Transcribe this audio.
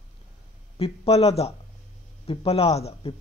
Pippalada.